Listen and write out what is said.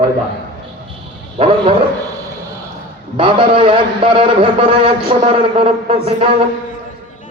কয়বার? বলেন বলেন। বাবারা, একবারের ভেতরে 100 বারের গুরুত্ব ছিল।